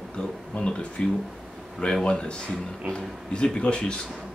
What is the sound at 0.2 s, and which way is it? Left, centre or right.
Speech, centre.